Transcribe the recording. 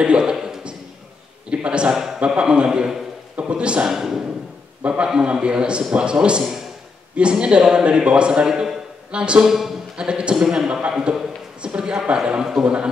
Di otak kita di sini. Jadi pada saat Bapak mengambil keputusan, Bapak mengambil sebuah solusi, biasanya dorongan dari bawah sadar itu langsung ada kecenderungan Bapak untuk seperti apa dalam penggunaan.